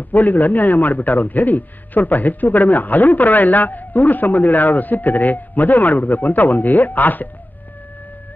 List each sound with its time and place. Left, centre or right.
0.1 s a man's voice: left